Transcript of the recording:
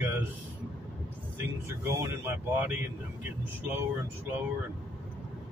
Because things are going in my body and I'm getting slower and slower, and